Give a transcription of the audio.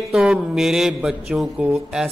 तो मेरे बच्चों को।